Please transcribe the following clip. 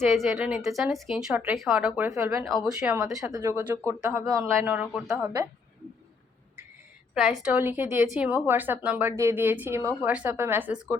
যে যেটা নিতে চান স্ক্রিনশট রেখে অর্ডার করে ফেলবেন। অবশ্যই আমাদের সাথে যোগাযোগ করতে হবে, অনলাইন অর্ডার করতে হবে। প্রাইসটাও লিখে দিয়েছি, imo WhatsApp number দিয়ে দিয়েছি, ইমো হোয়াটসঅ্যাপে মেসেজ করতে।